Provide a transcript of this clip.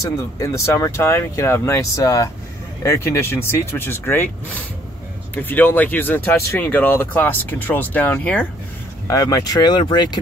In the summertime, you can have nice air-conditioned seats, which is great. If you don't like using the touchscreen, you got all the classic controls down here. I have my trailer brake.